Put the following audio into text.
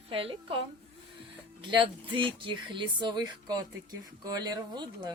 Хелікон. Для диких лісових котиків колір Вудланд.